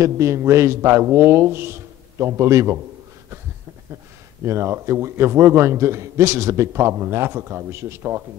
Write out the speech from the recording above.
Kid being raised by wolves, don't believe them. You know, if we're going to, this is the big problem in Africa. I was just talking